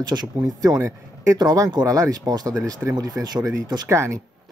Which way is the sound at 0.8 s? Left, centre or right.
Right.